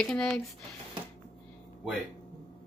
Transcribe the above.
Chicken eggs. Wait.